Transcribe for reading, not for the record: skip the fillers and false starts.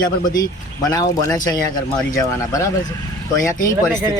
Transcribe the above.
પર બધી બનાવો બને છે અહીંયા આગળ મરી જવાના, બરાબર છે? તો અહીંયા કેવી પરિસ્થિતિ?